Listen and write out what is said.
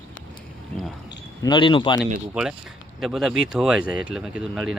હા. નળીનું પાણી મૂકવું પડે એટલે બધા બી ધોવાઈ જાય, એટલે મેં કીધું નળીના.